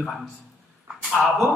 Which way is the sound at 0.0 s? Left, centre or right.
Centre.